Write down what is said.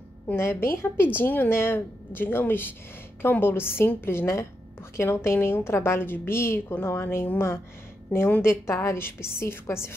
Né? Bem rapidinho, né? Digamos que é um bolo simples, né? Porque não tem nenhum trabalho de bico, não há nenhum detalhe específico a se